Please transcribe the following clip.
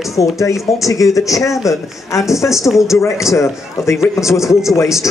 For Dave Montague, the chairman and festival director of the Rickmansworth Waterways.